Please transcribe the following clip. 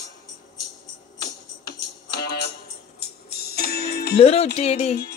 Little ditty.